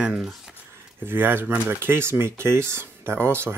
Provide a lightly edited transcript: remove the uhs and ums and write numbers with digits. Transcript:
And if you guys remember the Casemate case, that also